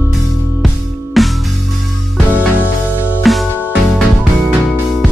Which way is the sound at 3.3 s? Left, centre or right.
Centre.